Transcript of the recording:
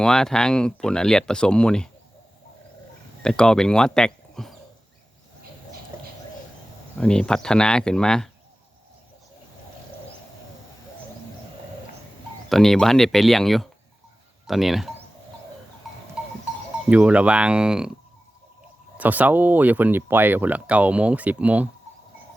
งัวทางพุ่นน่ะเลียดผสมหมู่นี่ แต่ก็เป็นงัวแตก อันนี้พัฒนาขึ้นมา ตอนนี้บ้านได้ไปเลี้ยงอยู่ ตอนนี้นะ อยู่ระหว่าง เช้าๆอยู่เพิ่นสิปล่อยกับพุ่นละ9 โมง 10 โมง